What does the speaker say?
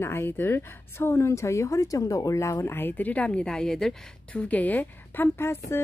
아이들, 소는 저희 허리 정도 올라온 아이들이랍니다. 얘들 두 개의 팜파스